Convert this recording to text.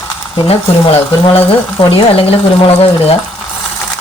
പിന്നെ കുരുമുളക് പൊടിയോ അല്ലെങ്കിൽ കുരുമുളകോ ഇടുക.